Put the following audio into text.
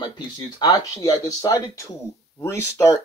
My PC. Actually, I decided to restart.